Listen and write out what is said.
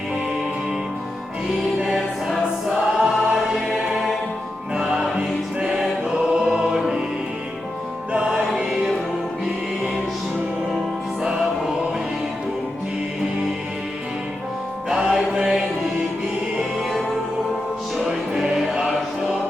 І не згасає навіть недолі, дай віру більшу за мої думки, дай мені віру, що йде аж до.